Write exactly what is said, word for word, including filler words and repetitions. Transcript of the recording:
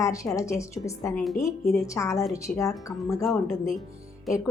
తయారు చేయాలో చేసి చూపిస్తానండి. ఇది చాలా రుచిగా కమ్మగా ఉంటుంది. ఎక్కువ.